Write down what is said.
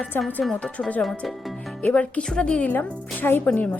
চামচের মতো, ছোটো চামচে। এবার কিছুটা দিয়ে দিলাম শাহি পনির।